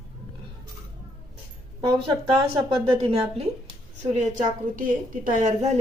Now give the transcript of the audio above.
पाहू शकता, अशा पद्धतीने आपली सूर्याची आकृती आहे ती तयार झाली.